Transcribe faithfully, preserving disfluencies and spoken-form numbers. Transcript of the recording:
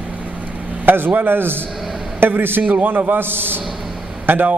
as well as every single one of us and our